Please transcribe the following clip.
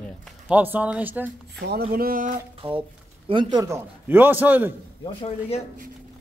Xo'p, soni nechta? Soni buni hop 14 dona. Yosh oyligi. Yosh oyligi.